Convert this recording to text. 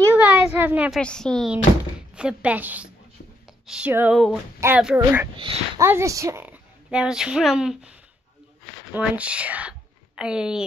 You guys have never seen the best show ever. That was from lunch. I